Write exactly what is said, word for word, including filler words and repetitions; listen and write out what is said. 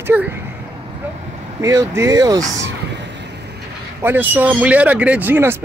Meu Deus. Olha só, a mulher agredindo as